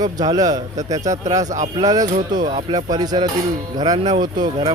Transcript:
झालं तर त्याचा त्रास आपल्यालाच होतो, आपल्या परिसरातील घरांना होतो.